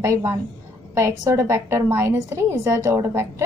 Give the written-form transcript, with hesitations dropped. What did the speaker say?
By 1. இப்போ எக்ஸோட vector -3, இசட்டோட vector.